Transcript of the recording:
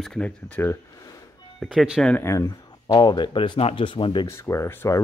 Connected to the kitchen and all of it, but it's not just one big square. So I